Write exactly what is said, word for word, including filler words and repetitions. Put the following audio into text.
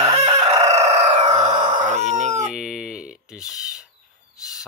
Nah, kali ini di.